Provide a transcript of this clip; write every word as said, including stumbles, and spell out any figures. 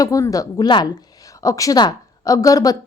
गोंद, गुलाल, अक्षदा, अगरबत्ती.